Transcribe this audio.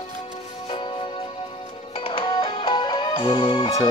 Women's.